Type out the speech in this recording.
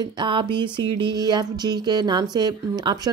A B C D E F G के नाम से ऑप्शन।